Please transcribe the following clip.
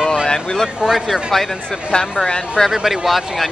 And we look forward to your fight in September. And for everybody watching on